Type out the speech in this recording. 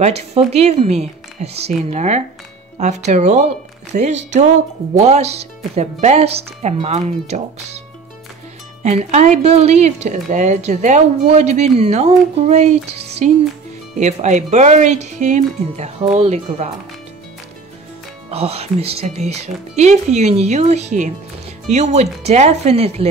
But forgive me, a sinner. After all, this dog was the best among dogs. And I believed that there would be no great sin if I buried him in the holy ground. Oh, Mr. Bishop, if you knew him, you would definitely